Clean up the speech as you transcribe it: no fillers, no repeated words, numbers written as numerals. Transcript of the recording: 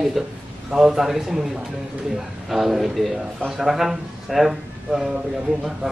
Gitu. Kalau target sih mengikuti lah. Ah, gitu ya. Kalau sekarang kan saya bergabung lah.